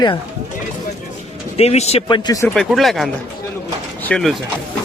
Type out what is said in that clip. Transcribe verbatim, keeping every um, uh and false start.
तेवीसशे पंचवीस रुपये. कुठला आहे कांदा? शेलूचा.